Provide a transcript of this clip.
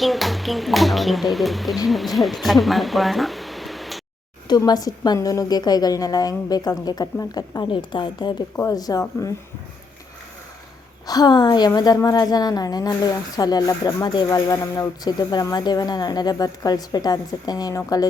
Cooking, cooking. Daily routine. Cut ಮಾಡ್ಕೊಳ್ಳೋಣ. ತುಂಬ ಸಿಟ್ಟು ಬಂದು ನುಗ್ಗೆಕಾಯಿಗಳನ್ನೆಲ್ಲ ಹೆಂಗೆ ಬೇಕು ಹಂಗೆ ಕಟ್ ಮಾಡಿ ಕಟ್ ಮಾಡಿ ಇಡ್ತಾಯಿದ್ದೆ. Because ಹಾಂ, ಯಮಧರ್ಮರಾಜನ ಹಣೆನಲ್ಲಿ, ಸಾರಿ ಅಲ್ಲ, ಬ್ರಹ್ಮದೇವ ಅಲ್ವಾ ನಮ್ಮನ್ನ ಹುಟ್ಟಿಸಿದ್ದು, ಬ್ರಹ್ಮದೇವನ ಹಣೆಯಲ್ಲೇ ಬರ್ದು ಕಳಿಸ್ಬಿಟ್ಟ ಅನಿಸುತ್ತೆ, ನೀನು ಕಲಿ.